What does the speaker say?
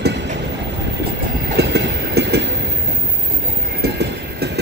(no speech)